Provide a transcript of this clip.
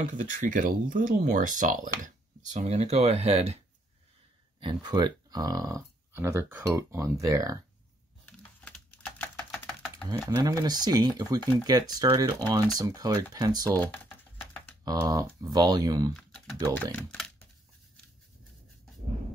Of the tree get a little more solid. So I'm going to go ahead and put another coat on there. All right, and then I'm going to see if we can get started on some colored pencil volume building.